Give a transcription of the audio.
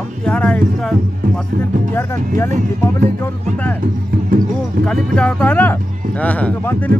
हम तिहार है इसका बासी दिन तिहार का दिवाली दीपावली जो होता है वो काली पूजा होता है ना। हाँ। उसके बाद दिन।